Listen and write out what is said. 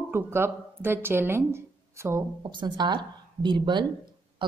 Took up the challenge? So options are Birbal,